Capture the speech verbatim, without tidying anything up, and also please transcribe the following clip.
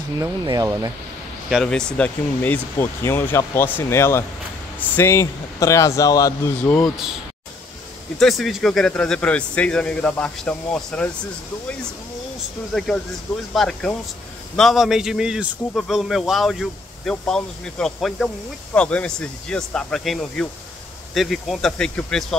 Não nela, né? Quero ver se daqui um mês e pouquinho eu já posso ir nela sem atrasar o lado dos outros. Então esse vídeo que eu queria trazer pra vocês, amigo da Barco, está mostrando esses dois monstros aqui, ó, esses dois barcãos. Novamente me desculpa pelo meu áudio, deu pau nos microfones, deu muito problema esses dias, tá? Pra quem não viu, teve conta fake que o pessoal